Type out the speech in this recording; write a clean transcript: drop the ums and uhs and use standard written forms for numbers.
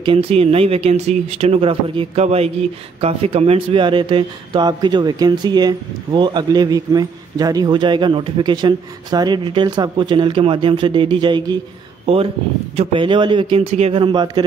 Vacancy, नई vacancy stenographer की कब आएगी, काफ़ी कमेंट्स भी आ रहे थे। तो आपकी जो वैकेंसी है वो अगले वीक में जारी हो जाएगा नोटिफिकेशन। सारी डिटेल्स आपको चैनल के माध्यम से दे दी जाएगी। और जो पहले वाली वैकेंसी की अगर हम बात करें।